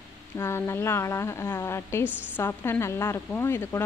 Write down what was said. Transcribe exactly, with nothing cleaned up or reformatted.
நல்லா அழகாக டேஸ்ட் சாப்பிட்டா நல்லாயிருக்கும். இது கூட.